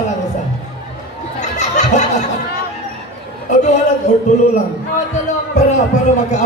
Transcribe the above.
Lang usa. O duha lang or tulo lang. Oh, tulo. Para maka.